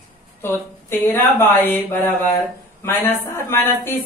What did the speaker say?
तो 13 बाई बराबर -7 -30।